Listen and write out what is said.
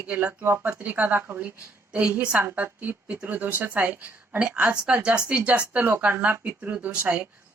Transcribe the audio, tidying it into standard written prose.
गेलं किंवा पत्रिका दाखवली, तेही सांगतात की पितृदोषच आहे. आणि आजकाल जास्तीत जास्त लोकांना पितृदोष आहे.